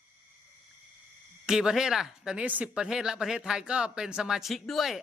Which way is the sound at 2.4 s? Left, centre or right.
Right.